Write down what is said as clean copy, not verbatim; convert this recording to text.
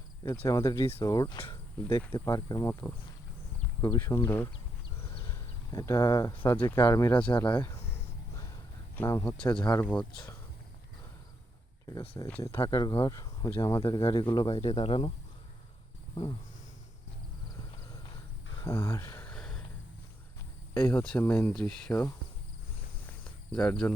এ হচ্ছে আমাদের রিসোর্ট, দেখতে পার্কের মতো, খুবই সুন্দর। এটা সাজেকে আর্মিরা চালায়, নাম হচ্ছে ঝাড়ভোজ। ঠিক আছে, এই যে থাকার ঘর, ওই যে আমাদের গাড়িগুলো বাইরে দাঁড়ানো। আর এই হচ্ছে মেইন দৃশ্য, যার জন্য।